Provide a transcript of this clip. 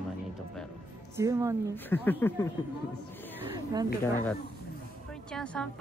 万人突破やろ。 10万人。なんとか。行かなかった。堀ちゃん散歩。